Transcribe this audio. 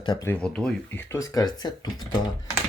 Теплою водою, і хтось каже, це туфта.